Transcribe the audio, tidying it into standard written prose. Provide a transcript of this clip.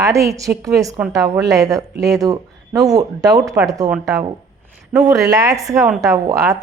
Check వేసుకుంటావు, లేదు నువ్వు doubt పడుతూ ఉంటావు. నువ్వు రిలాక్స్గా ఉంటావు.